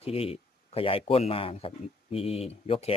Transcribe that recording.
ที่ขยายก้นมานะครับ มียกแข